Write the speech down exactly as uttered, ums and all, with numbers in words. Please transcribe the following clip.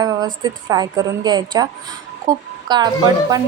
व्यवस्थित फ्राय करून घ्यायच्या. खूप काळपट पण.